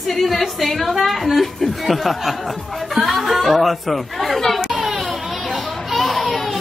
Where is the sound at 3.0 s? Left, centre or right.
Centre.